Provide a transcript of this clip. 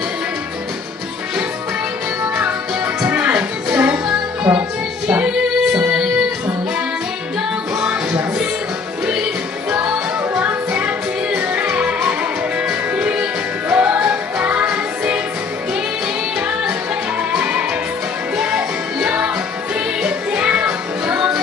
Just bring along your Tag, step, cross, back, side, side, And it goes 1, just. 2, 3, 4, one step to the left. 3, 4, 5, 6, give it all your best. Get your feet down,